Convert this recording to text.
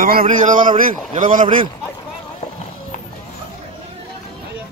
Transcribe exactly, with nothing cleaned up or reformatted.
Van a abrir, ya la van a abrir, ya la van a abrir.